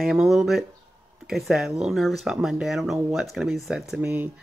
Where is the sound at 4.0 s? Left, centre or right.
Centre.